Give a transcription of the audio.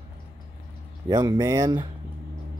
Young man.